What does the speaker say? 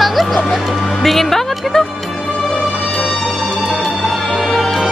Dingin banget gitu.